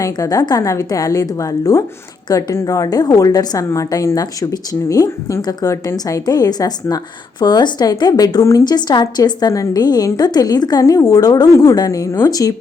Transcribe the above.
కదా, కానీ అవి తేలేదు వాళ్ళు. Curtain rod holders అనమాట ఇందాక చూపించినవి. ఇంకా కర్టెన్స్ అయితే వేసేస్తున్నా. ఫస్ట్ అయితే బెడ్రూమ్ నుంచే స్టార్ట్ చేస్తానండి. ఏంటో తెలియదు కానీ ఊడవడం కూడా నేను.